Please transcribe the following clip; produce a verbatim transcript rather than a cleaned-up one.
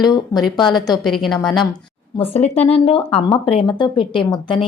మురిపాలతో పెరిగిన మనం ముసలితనంలో అమ్మ ప్రేమతో పెట్టే ముద్దని.